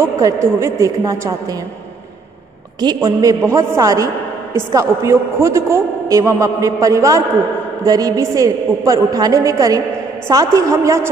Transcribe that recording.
करते हुए देखना चाहते हैं कि उनमें बहुत सारी इसका उपयोग खुद को एवं अपने परिवार को गरीबी से ऊपर उठाने में करें। साथ ही हम यह।